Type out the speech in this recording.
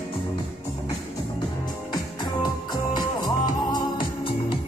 Cold, cold heart.